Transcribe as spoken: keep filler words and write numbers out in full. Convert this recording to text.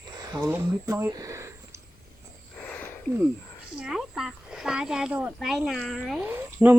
เขาลงนิดหน่อย อืม ไหนปลาปลาจะโดดไปไหน นู่น.